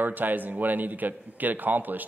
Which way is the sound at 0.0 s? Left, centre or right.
Right.